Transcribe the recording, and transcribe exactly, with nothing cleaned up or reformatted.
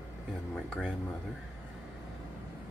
And my grandmother.